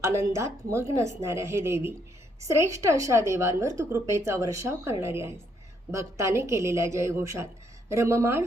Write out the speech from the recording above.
आनंदात मग्न असणाऱ्या हे देवी, श्रेष्ठ अशा देवांवर तू कृपेचा वर्षाव करणारी आहेस. भक्ताने केलेल्या जयघोषात रममाण.